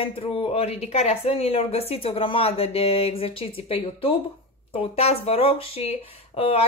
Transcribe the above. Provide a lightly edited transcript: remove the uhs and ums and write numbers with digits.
Pentru ridicarea sânilor găsiți o grămadă de exerciții pe YouTube. Căutați, vă rog, și